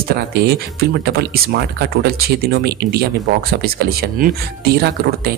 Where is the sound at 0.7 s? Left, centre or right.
Right.